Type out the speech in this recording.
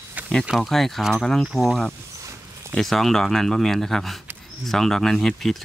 เห็ดเขาไข่ขาวกำลังโผล่ครับ ไอ้สองดอกนั่นบ่แม่นนะครับ สองดอกนั้นเห็ดพิษ